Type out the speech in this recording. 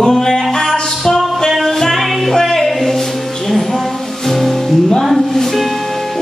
Only I spoke their language and had money.